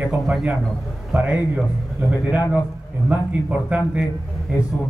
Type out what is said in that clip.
Acompañarnos. Para ellos, los veteranos, es más que importante, es un